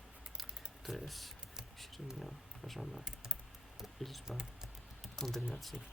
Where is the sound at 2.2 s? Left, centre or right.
Centre.